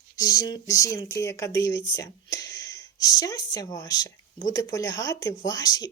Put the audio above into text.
жінки, яка дивиться. Щастя ваше буде полягати в вашій